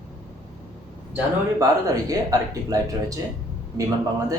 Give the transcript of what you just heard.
জানুয়ারি 12 তারিখে আরেকটি ফ্লাইট রয়েছে বিমান বাংলাদেশ।